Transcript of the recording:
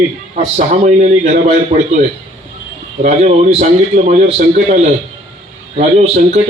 आज 6 महिन्यांनी घराबाहेर पडतोय. राजाभाऊनी सांगितलं, माझ्यावर संकट आलं. राजाभाऊ, संकट.